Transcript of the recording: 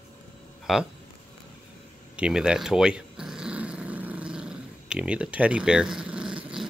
Huh? Give me that toy. Give me the teddy bear.